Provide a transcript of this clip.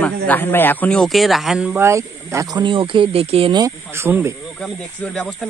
রাহান ভাই এখনই ওকে ডেকে এনে শুনবে। ওকে আমি দেখছি, ওর ব্যবস্থা।